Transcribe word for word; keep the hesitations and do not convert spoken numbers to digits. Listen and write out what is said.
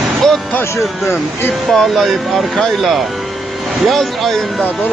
Ot taşırdım ip bağlayıp arkayla. Yaz ayında.